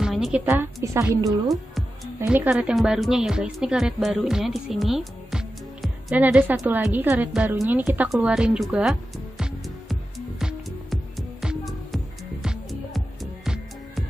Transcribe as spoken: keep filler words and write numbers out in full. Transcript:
Lamanya kita pisahin dulu. Nah, ini karet yang barunya ya guys. Ini karet barunya di sini. Dan ada satu lagi karet barunya, ini kita keluarin juga.